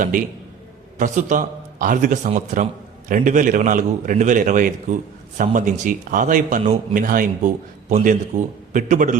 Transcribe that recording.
అండి. ప్రస్తుత ఆర్థిక సంవత్సరం 2024-2025కు సంబంధించి ఆదాయ పన్ను మినహాయింపు పొందేందుకు పెట్టుబడులు.